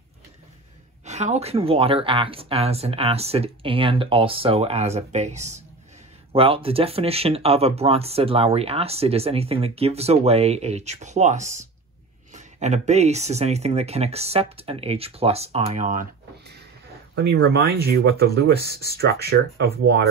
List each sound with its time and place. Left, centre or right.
1.0 s speech: right
18.6 s speech: centre
18.9 s speech: right